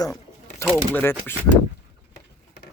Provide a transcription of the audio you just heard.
Tavuklar etmiş.